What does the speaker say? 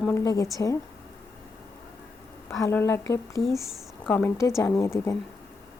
কেমন লেগেছে? ভালো লাগলে প্লিজ কমেন্টে জানিয়ে দিবেন।